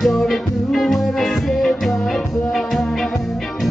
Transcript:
Gonna do when I say bye-bye?